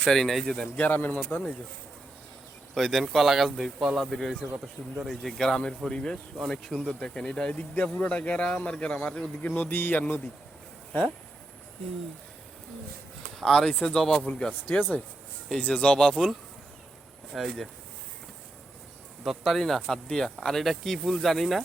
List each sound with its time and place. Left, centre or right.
0.0 s speech: centre
0.8 s a man's voice: left
2.7 s speech: centre
6.3 s speech: centre
9.5 s a man's voice: left
13.4 s speech: centre
14.8 s a man's voice: left
15.4 s speech: centre
17.3 s speech: centre
19.2 s speech: centre